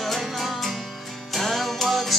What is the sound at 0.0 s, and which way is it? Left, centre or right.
Music, centre.